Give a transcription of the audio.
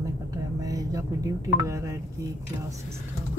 का टाइम है या कोई ड्यूटी वगैरह इनकी क्या सिस्टम।